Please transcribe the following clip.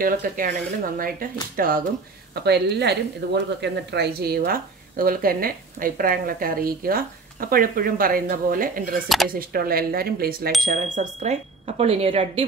കുട്ടികൾക്കൊക്കെ ആണെങ്കിലും നന്നായിട്ട് ഇഷ്ടമാകും. അപ്പോൾ എല്ലാവരും ഇതുപോലൊക്കെ ഒന്ന് ട്രൈ ചെയ്യുക, അതുപോലെ തന്നെ അഭിപ്രായങ്ങളൊക്കെ അറിയിക്കുക. അപ്പോഴെപ്പോഴും പറയുന്ന പോലെ എന്റെ റെസിപ്പീസ് ഇഷ്ടമുള്ള എല്ലാവരും please like, share and subscribe. അപ്പോൾ ഇനി ഒരു അടിപൊളി